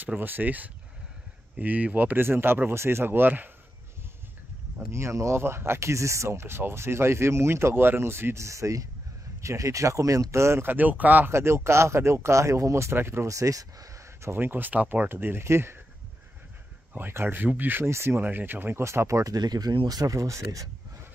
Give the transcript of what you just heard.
Para vocês. E vou apresentar para vocês agora a minha nova aquisição, pessoal. Vocês vão ver muito agora nos vídeos isso aí. Tinha gente já comentando, cadê o carro, cadê o carro, cadê o carro? Eu vou mostrar aqui pra vocês. Só vou encostar a porta dele aqui. Ó, o Ricardo viu o bicho lá em cima, né, gente? Eu vou encostar a porta dele aqui pra mim mostrar pra vocês.